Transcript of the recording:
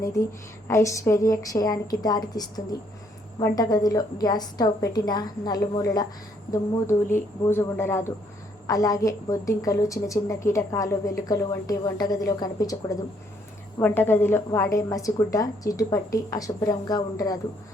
అనేది ఐశ్వర్యక్షయానికి దారితీస్తుంది. వంటగదిలో గ్యాస్ స్టవ్ పెట్టిన నలుమూలల దుమ్ము, ధూళి, బూజు ఉండరాదు. అలాగే బొద్దింకలు, చిన్న చిన్న కీటకాలు, వెలుకలు వంటి వంటగదిలో కనిపించకూడదు. వంటగదిలో వాడే మసిగుడ్డ జిడ్డు పట్టి అశుభ్రంగా ఉండరాదు.